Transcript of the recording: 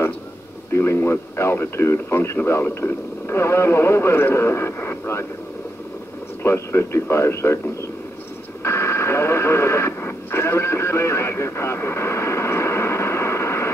Dealing with altitude, function of altitude. A little bit in here. Roger. Plus 55 seconds. Cabin leaving. Copy.